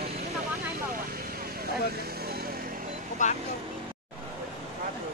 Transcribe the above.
Nhưng nó có hai màu ạ. Có bán không?